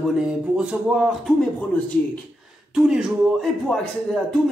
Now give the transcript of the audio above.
Abonner pour recevoir tous mes pronostics tous les jours et pour accéder à tous mes